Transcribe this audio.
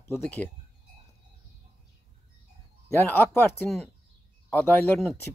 Ki. Yani AK Parti'nin adaylarının tip